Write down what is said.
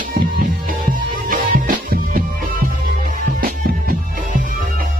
(no speech)